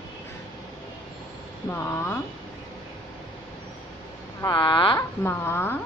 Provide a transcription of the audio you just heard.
Ma. Ma. Ma.